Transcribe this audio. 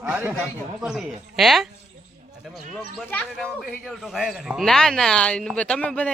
હે, ના ના, તમે બધા.